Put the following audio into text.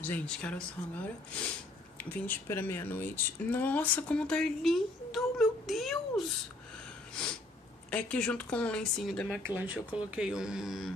Gente, que horas são agora? 20 para meia-noite. Nossa, como tá lindo, meu Deus! É que junto com o lencinho demaquilante eu coloquei um.